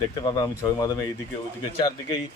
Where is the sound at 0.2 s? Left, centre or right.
Centre.